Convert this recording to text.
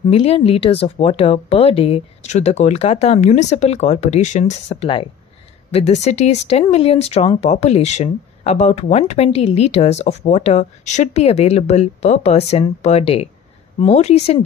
Million litres of water per day through the Kolkata Municipal Corporation's supply. With the city's 10 million strong population, about 120 litres of water should be available per person per day. More recent